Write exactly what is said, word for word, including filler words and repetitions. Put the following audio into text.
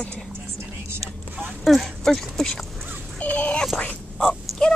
Oh, get